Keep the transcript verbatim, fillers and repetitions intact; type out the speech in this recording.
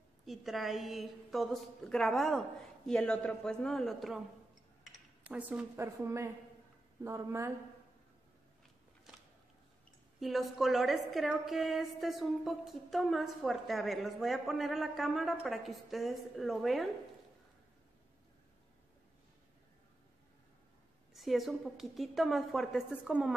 Y trae todo grabado. Y el otro pues no, el otro es un perfume normal. Y los colores, creo que este es un poquito más fuerte. A ver, los voy a poner a la cámara para que ustedes lo vean. Sí, es un poquitito más fuerte. Este es como